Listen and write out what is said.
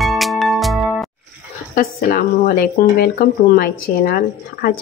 अस्सलामुअलैकुम, welcome to my channel. आज।